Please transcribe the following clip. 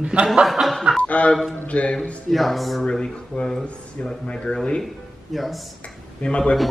James. Yes. You know, we're really close. You're like my girly. Yes. Me and my boyfriend.